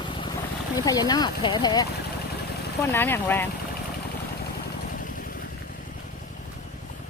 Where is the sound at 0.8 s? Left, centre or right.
Centre.